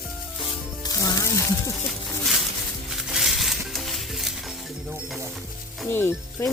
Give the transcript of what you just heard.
ว้าย มีลูกเลย นี่ไม่